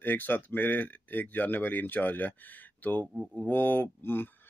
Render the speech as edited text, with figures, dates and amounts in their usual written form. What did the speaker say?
एक साथ मेरे एक जानने वाली इंचार्ज है, तो वो।